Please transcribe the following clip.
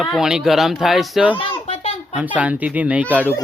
પાણી ગરમ થાય છે. આમ શાંતિથી નહીં કાઢવું.